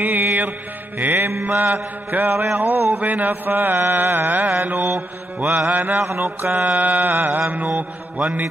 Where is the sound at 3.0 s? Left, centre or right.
Right.